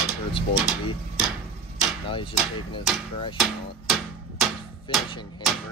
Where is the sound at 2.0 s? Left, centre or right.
Centre.